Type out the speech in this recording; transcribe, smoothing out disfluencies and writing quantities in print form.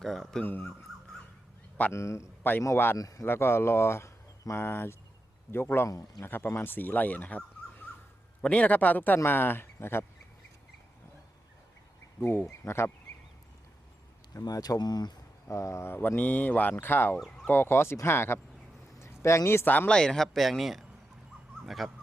ก็เพิ่ง ปั่นไปเมื่อวานแล้วก็รอมายกล่องนะครับ ประมาณ4ไร่นะครับ วันนี้นะครับพาทุกท่านมานะครับ ดูนะครับ มาชม วันนี้หว่านข้าวกข15ครับ แปลงนี้3ไร่นะครับ แปลงนี้ นะครับ